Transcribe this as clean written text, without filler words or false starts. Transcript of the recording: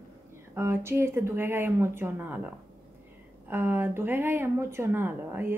Ce este durerea emoțională? Durerea emoțională.